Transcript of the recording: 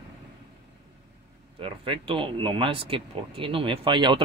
Perfecto, nomás que ¿por qué no me falla? Otra.